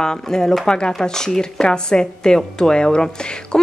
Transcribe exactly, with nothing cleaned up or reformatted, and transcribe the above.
Eh, l'ho pagata circa sette otto euro. Come